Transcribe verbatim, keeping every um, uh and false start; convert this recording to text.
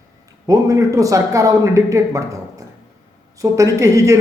Home minister ಸರ್ಕಾರ ಅವ್ರನ್ನ dictate ಮಾಡ್ತಾ ಹೋಗ್ತಾರೆ. ಸೊ ತನಿಖೆ ಹೀಗೆ.